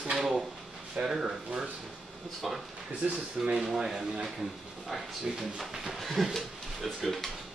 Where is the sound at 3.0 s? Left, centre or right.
Right.